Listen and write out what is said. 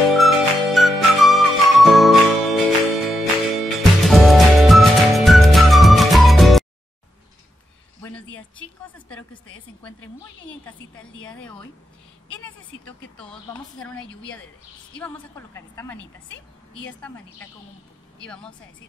Buenos días, chicos, espero que ustedes se encuentren muy bien en casita el día de hoy. Y necesito que todos vamos a hacer una lluvia de dedos. Y vamos a colocar esta manita así y esta manita con un puño. Y vamos a decir